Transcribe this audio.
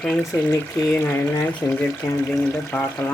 Friends, இன்றைக்கி நான் என்ன செஞ்சுருக்கேன் அப்படிங்கிறத பார்க்கலாம்.